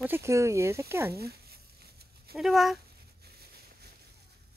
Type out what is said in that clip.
어제 그 얘 새끼 아니야. 이리 와.